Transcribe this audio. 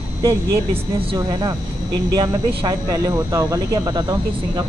तो ये बिज़नेस जो है ना इंडिया में भी शायद पहले होता होगा, लेकिन मैं बताता हूँ कि सिंगापुर।